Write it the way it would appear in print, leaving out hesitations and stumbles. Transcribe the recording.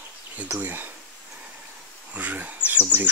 Иду я уже все ближе.